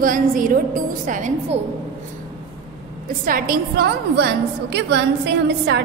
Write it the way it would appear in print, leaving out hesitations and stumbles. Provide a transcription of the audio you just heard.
10274 starting from ones. Okay, 1 से हम start.